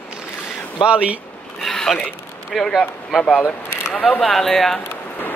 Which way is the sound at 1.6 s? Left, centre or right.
Centre.